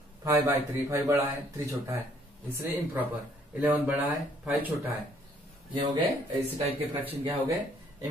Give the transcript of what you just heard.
5/3, 5 बड़ा है, 3 छोटा है, इसलिए इम्प्रॉपर। 11 बड़ा है, 5 छोटा है, ये हो गए ऐसे टाइप के फ्रैक्शन क्या हो गए?